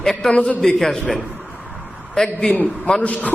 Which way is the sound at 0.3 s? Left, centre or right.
Left.